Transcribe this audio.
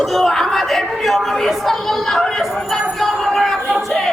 শুধু আমাদের প্রিয় নবী সাল্লাল্লাহু আলাইহি ওয়াসাল্লামকে অবমাননা করছে।